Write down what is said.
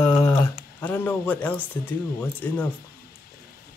I don't know what else to do. What's enough?